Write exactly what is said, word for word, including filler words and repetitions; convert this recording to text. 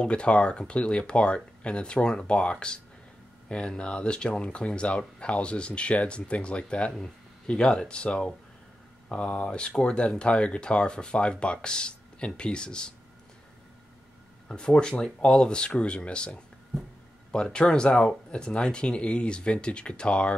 Guitar completely apart and then throwing it in a box. And uh, this gentleman cleans out houses and sheds and things like that, and he got it. So uh, I scored that entire guitar for five bucks in pieces. Unfortunately, all of the screws are missing. But it turns out it's a nineteen eighties vintage guitar.